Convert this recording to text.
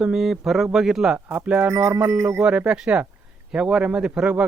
तुम्ही फरक बघितला आपल्या नॉर्मल गोऱ्यापेक्षा ह्या गोऱ्यामध्ये फरक बघा.